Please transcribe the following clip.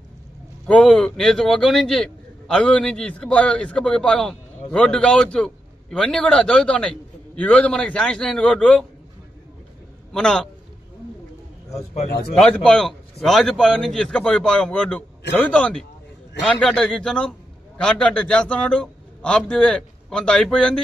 కోవూరు నియోజకవర్గం నుంచి అరూరు నుంచి ఇసుకపల్లిపాలెం రోడ్డు కావచ్చు, ఇవన్నీ కూడా జరుగుతున్నాయి. ఈరోజు మనకి శాంక్షన్ అయిన రోడ్డు మన రాజుపాలెం నుంచి ఇసుకపల్లిపాలెం రోడ్డు జరుగుతూ ఉంది. కాంట్రాక్టర్కి ఇస్తున్నాం, కాంట్రాక్టర్ చేస్తున్నాడు. Of the way కొంత అయిపోయింది.